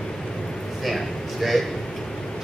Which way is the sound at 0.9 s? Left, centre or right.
Centre.